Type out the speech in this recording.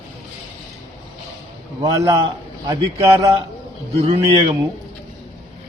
వాళ్ళ అధికార దుర్వినియోగము.